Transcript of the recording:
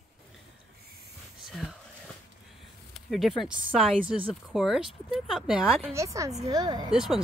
So they're different sizes, of course, but they're not bad. And this one's good. This one's